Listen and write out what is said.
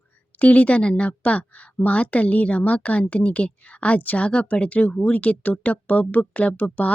ತಿಳಿದ ನನ್ನಪ್ಪ ಮಾತಲ್ಲಿ ರಮಾಕಾಂತನಿಗೆ ಆ ಜಾಗ ಪಡೆದ್ರೆ ಊರಿಗೆ ದೊಡ್ಡ pub, club, bar.